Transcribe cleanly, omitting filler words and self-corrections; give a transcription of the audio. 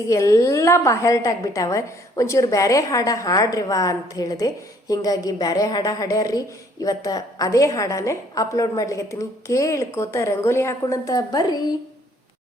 ಎಲ್ಲ ಬಾಹೆರ್ಟ್ ಆಗ್ಬಿಟ್ಟಾವ, ಒಂಚೂರು ಬ್ಯಾರೆ ಹಾಡ ಹಾಡ್ರಿವಾ ಅಂತ ಹೇಳಿದೆ. ಹಿಂಗಾಗಿ ಬ್ಯಾರೆ ಹಾಡ ಹಾಡ್ಯಾರ್ರಿ. ಇವತ್ತು ಅದೇ ಹಾಡಾನೆ ಅಪ್ಲೋಡ್ ಮಾಡ್ಲಿಕತ್ತೀನಿ, ಕೇಳ್ಕೋತ ರಂಗೋಲಿ ಹಾಕೊಂಡಂತ ಬರ್ರಿ.